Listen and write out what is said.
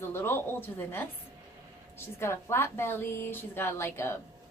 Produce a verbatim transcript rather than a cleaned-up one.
A little older than us. She's got a flat belly. She's got like a